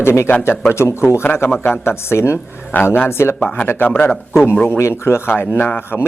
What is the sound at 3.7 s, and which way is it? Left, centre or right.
Speech, left.